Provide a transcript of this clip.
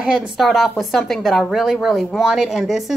Ahead and start off with something that I really, really wanted, and this